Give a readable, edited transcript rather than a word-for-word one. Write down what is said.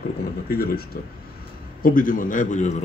Rukometnog igrališta. Pobjedimo najbolje u Europi.